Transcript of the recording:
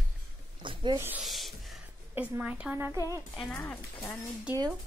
This is my turn again, and I'm gonna do.